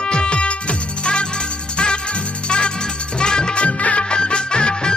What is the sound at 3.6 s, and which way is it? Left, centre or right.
Music, left.